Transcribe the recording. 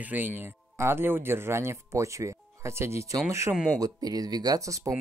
Движения, а для удержания в почве. Хотя детеныши могут передвигаться с помощью.